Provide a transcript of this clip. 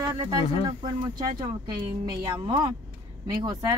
Le estaba diciendo fue el muchacho que me llamó. Me dijo, Sara,